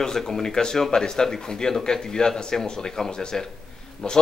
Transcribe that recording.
De comunicación para estar difundiendo qué actividad hacemos o dejamos de hacer.